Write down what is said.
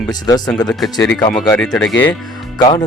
ಆರಂಭಿಸಿದ ಸಂಘದ ಕಚೇರಿ ಕಾಮಗಾರಿ ತಡೆಗೆ.